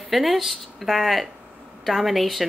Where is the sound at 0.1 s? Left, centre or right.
Centre.